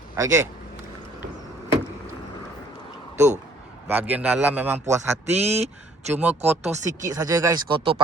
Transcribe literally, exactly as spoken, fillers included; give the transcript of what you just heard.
Okey. Tu, bahagian dalam memang puas hati. Cuma kotor sikit saja guys, kotor.